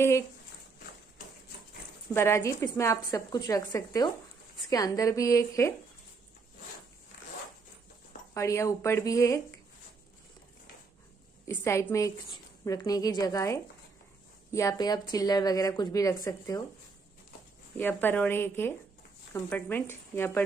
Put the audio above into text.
एक बड़ा जीप, इसमें आप सब कुछ रख सकते हो। इसके अंदर भी एक है और यह ऊपर भी है एक। इस साइड में एक रखने की जगह है, यहाँ पे आप चिल्लर वगैरह कुछ भी रख सकते हो। यहाँ पर और एक है कंपार्टमेंट, यहाँ पर।